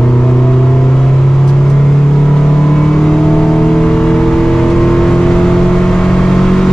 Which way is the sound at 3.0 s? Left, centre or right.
Centre.